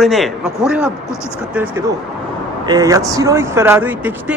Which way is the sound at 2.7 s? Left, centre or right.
Centre.